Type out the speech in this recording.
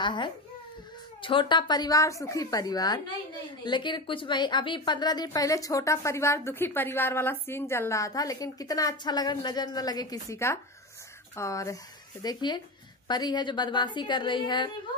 है छोटा परिवार सुखी परिवार, लेकिन कुछ अभी 15 दिन पहले छोटा परिवार दुखी परिवार वाला सीन चल रहा था, लेकिन कितना अच्छा लगा, नजर न लगे किसी का। और देखिए परी है जो बदमाशी कर रही है।